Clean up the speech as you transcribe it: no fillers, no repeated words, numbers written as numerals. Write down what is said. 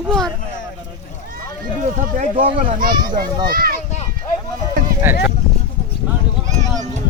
হ্যাঁ।